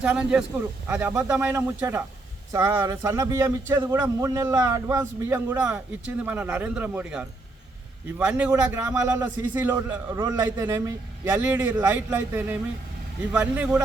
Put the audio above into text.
ప్రచారం చేసుకురు. అది అబద్ధమైన ముచ్చట. సన్న బియ్యం ఇచ్చేది కూడా 3 నెలల అడ్వాన్స్ బియ్యం కూడా ఇచ్చింది మన నరేంద్ర మోడీ గారు. ఇవన్నీ కూడా గ్రామాలలో సీసీ రోడ్లు అయితేనేమి, ఎల్ఈడి లైట్లు అయితేనేమి, ఇవన్నీ కూడా.